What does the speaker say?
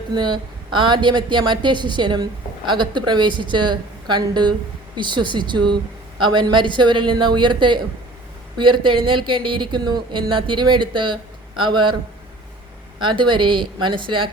ആദ്യമെത്തിയ മറ്റേ ശിഷ്യനും അകത്ത് പ്രവേശിച്ച് കണ്ടു വിശ്വസിച്ചു. അവൻ മരിച്ചവരിൽ നിന്ന് ഉയർത്തെഴുന്നേൽക്കേണ്ടിയിരിക്കുന്നു എന്ന തിരുവെഴുത്ത് അവർ അതുവരെ മനസ്സിലാക്കി.